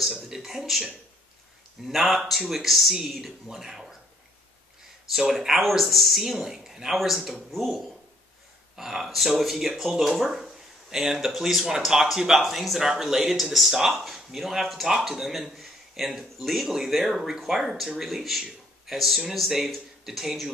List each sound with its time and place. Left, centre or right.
0.1 s a sound: centre
1.8 s speech: centre
5.3 s speech: centre